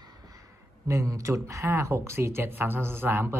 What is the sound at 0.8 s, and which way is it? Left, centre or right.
A man's voice, right.